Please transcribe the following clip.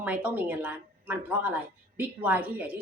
ไมต้องมีเงินล้าน มันเพราะอะไร Big Why ที่ใหญ่ที่